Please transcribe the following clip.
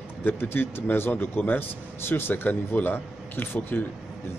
Des petites maisons de commerce sur ces caniveaux-là qu'il faut qu'ils